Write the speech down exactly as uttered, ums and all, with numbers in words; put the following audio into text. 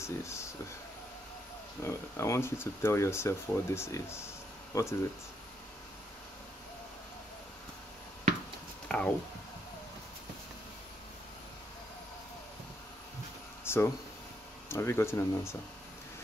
Is. I want you to tell yourself what this is. What is it? Ow. So, have you gotten an answer?